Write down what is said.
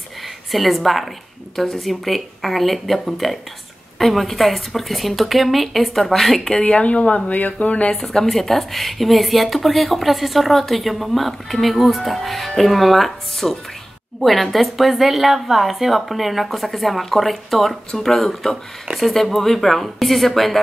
Se les barre. Entonces siempre háganle de a punteaditas. Ay, me voy a quitar esto porque siento que me estorba. Que día mi mamá me vio con una de estas camisetas y me decía, ¿tú por qué compras eso roto? Y yo, mamá, porque me gusta. Pero mi mamá sufre. Bueno, después de la base va a poner una cosa que se llama corrector. Es un producto, este es de Bobbi Brown. Y si se pueden dar